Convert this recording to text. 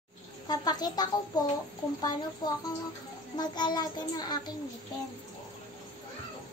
Papakita ko po kung paano po ako mag-alaga ng aking ngipin.